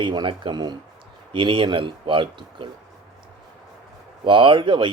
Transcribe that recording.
வணக்கமும் இனிய நல் வாழ்த்துக்களும். வாழ்க.